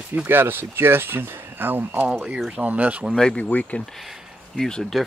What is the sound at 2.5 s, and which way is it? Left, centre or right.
Speech, right.